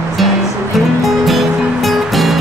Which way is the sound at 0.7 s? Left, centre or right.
Centre.